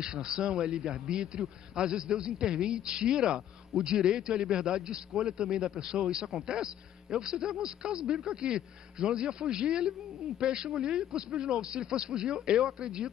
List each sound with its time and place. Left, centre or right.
0.0 s a man's voice: right